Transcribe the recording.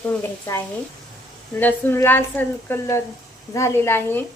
घ्यायचा आहे. लसूण लालसर कलर झालेला आहे.